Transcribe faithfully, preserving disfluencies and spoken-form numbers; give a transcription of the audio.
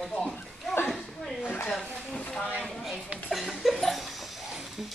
To find a fifteen is.